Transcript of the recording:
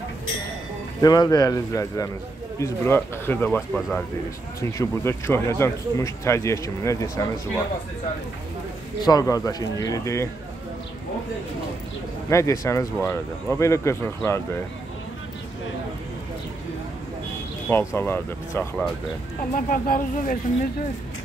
Deməli, dəyərli izləyicilərimiz, biz bura Xırdavat bazarı deyirik. Çünki burada köhnədən tutmuş təziyə kimi nə desəniz var. Sağ qardaşın yeridir. Nə desəniz var idi. Bax, belə qırxıqlardır. Baltalardır, bıçaqlardır. Allah pazarınızı versin müdür.